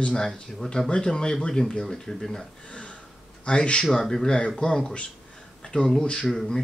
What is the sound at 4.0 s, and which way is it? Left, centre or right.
Speech, centre.